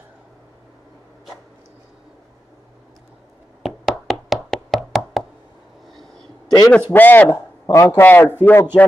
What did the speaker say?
Davis Webb on card, Field